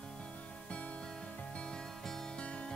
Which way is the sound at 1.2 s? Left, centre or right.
Left.